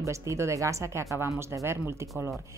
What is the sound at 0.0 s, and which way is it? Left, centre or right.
Speech, right.